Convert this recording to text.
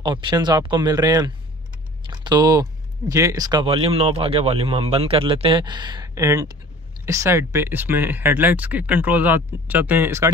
Options आपको मिल रहे हैं। तो ये इसका वॉल्यूम नॉब आ गया, वॉल्यूम हम बंद कर लेते हैं। एंड इस साइड पे इसमें हेडलाइट्स के कंट्रोल्स आ जाते हैं। इस गाड़ी।